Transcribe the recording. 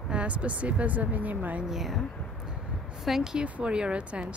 Спасибо за внимание. Thank you for your attention.